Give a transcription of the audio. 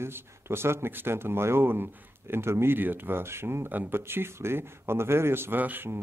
To a certain extent on my own intermediate version, but chiefly on the various versions.